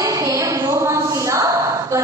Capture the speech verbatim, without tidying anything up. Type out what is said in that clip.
हैं वो हम फिलअप।